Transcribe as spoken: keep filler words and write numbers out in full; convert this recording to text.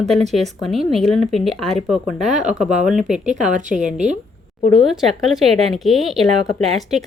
ముద్దలు చేసుకొని మిగిలిన పిండి ఆరిపోకుండా ఒక బౌల్ని పెట్టి కవర్ చేయండి. ఇప్పుడు చెక్కలు చేయడానికి ఇలా ఒక ప్లాస్టిక్.